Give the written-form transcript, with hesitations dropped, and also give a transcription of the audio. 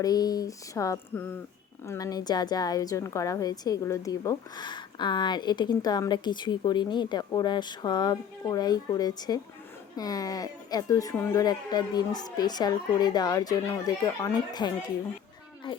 পরেই সব মানে যা যা আয়োজন করা হয়েছে এগুলো দিব। আর এটা কিন্তু আমরা কিছুই করিনি, এটা ওরা সব ওরাই করেছে। এত সুন্দর একটা দিন স্পেশাল করে দেওয়ার জন্য ওদেরকে অনেক thank you. R.